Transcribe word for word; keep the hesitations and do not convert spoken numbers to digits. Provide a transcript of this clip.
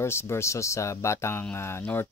Versus sa Batang uh, North.